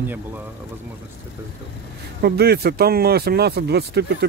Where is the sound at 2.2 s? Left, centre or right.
Right.